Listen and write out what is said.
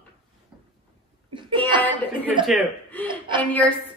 And You too. And your